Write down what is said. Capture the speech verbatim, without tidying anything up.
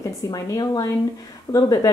You can see my nail line a little bit better.